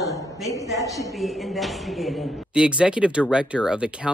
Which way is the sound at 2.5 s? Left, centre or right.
Right.